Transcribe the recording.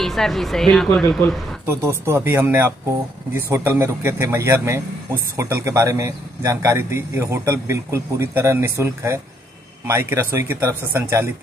Service है। बिल्कुल बिल्कुल। तो दोस्तों अभी हमने आपको जिस होटल में रुके थे मैहर में, उस होटल के बारे में जानकारी दी। ये होटल बिल्कुल पूरी तरह निःशुल्क है, माई की रसोई की तरफ से संचालित।